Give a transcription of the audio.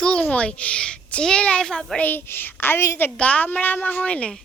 શું હોય? જે લાઈફ આપણી આવી રીતે ગામડામાં હોય ને.